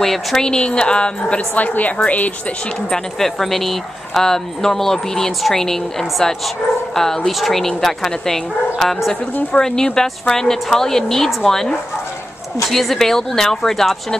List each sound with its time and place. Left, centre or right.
0.0 s speech: centre
0.5 s speech: centre
1.5 s a woman's voice: left
2.9 s speech: centre